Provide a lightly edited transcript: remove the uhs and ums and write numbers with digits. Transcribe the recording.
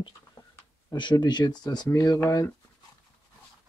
Da schütte ich jetzt das Mehl rein.